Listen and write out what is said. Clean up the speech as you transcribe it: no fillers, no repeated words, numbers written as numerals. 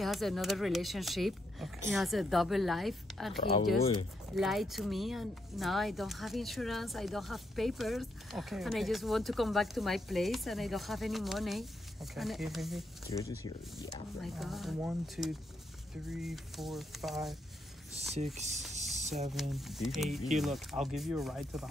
He has another relationship. Okay. He has a double life, and he just lied to me. And now I don't have insurance. I don't have papers. Okay. And I just want to come back to my place, and I don't have any money. Okay. And Here. You're just here. Yeah. Oh my God. 1, 2, 3, 4, 5, 6, 7, 8. Here, look. I'll give you a ride to the